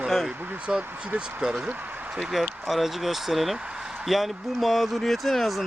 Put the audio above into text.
Arabayı. Bugün saat 2'de çıktı aracım. Tekrar aracı gösterelim. Yani bu mağduriyetin en azından.